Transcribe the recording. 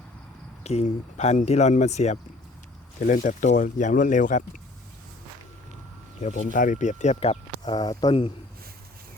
กิ่งพันธุ์ที่เรามาเสียบ เจริญเติบโตอย่างรวดเร็วครับ เดี๋ยวผมพาไปเปรียบเทียบกับ ต้น